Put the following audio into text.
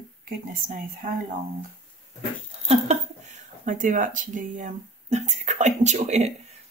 Goodness knows how long. I do actually, I do quite enjoy it.